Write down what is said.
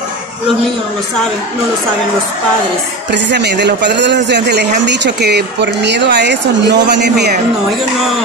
Los niños no lo saben, no lo saben los padres. Precisamente, los padres de los estudiantes les han dicho que por miedo a eso no van a enviar. No, ellos no.